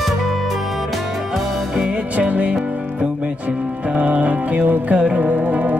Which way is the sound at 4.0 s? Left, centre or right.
Right.